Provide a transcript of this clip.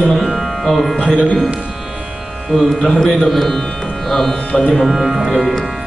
Of Bhairavi, Grahabhedam in Madhyamam in Bhairavi.